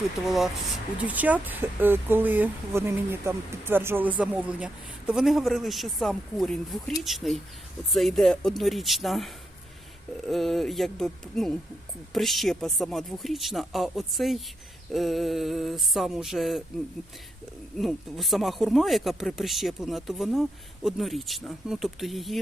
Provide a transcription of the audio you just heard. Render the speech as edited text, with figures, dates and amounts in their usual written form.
Запитувала у дівчат, коли вони мені там підтверджували замовлення, то вони говорили, що сам корінь двохрічний, оце йде однорічна, якби, ну, прищепа сама двохрічна, а оцей сам уже, ну, сама хурма, яка прищеплена, то вона однорічна. Ну, тобто її.